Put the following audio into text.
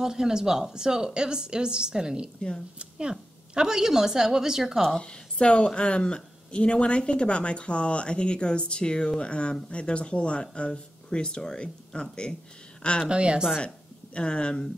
Him as well. So it was just kind of neat. Yeah. Yeah. How about you, Melissa? What was your call? So, you know, when I think about my call, I think it goes to, there's a whole lot of pre-story, obvi. Oh, yes. But